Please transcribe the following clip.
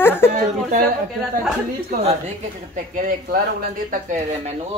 Aquí está el chilito. Así que te quede claro, Glendita, que de menudo.